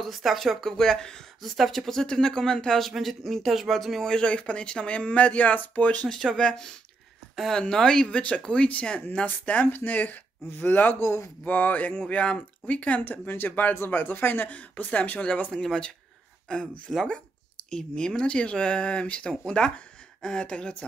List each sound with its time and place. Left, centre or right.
0.0 s speech: centre
4.1 s speech: left
6.3 s speech: centre
7.7 s speech: centre
9.2 s speech: left
11.0 s speech: left
11.4 s speech: left
15.5 s speech: centre
16.9 s speech: centre